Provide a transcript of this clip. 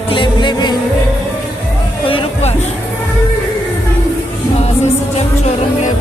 Leblebi. Kuyruk var. Taze sıcak Çorum.